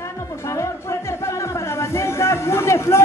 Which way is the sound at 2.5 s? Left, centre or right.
Left.